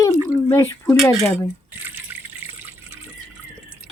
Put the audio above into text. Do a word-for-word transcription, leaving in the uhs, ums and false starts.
বেশ ফুলে যাবে।